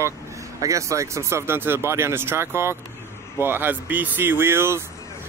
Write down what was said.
I guess like some stuff done to the body on his Trackhawk, but has BC wheels.